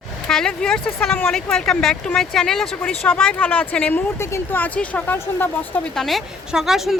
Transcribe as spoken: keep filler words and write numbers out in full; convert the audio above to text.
Hello viewers, আসসালামু আলাইকুম, welcome back to my channel. আশা করি সবাই ভালো আছেন। এই মুহূর্তে কিন্তু আছি সকাল সন্ধ্যা বস্ত্রবিতানে। সকাল সন্ধ্যা।